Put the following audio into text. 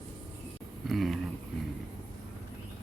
ครับ